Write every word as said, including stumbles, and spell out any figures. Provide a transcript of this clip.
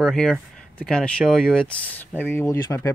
Here to kind of show you. It's maybe we'll use my pepper.